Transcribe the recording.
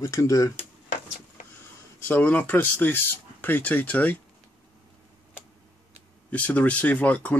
We can do. So when I press this PTT, you see the receive light coming.